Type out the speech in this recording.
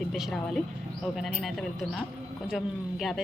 దింపేసి రావాలి. ఓకేనా? నేనైతే వెళ్తున్నా. కొంచెం గ్యాప్.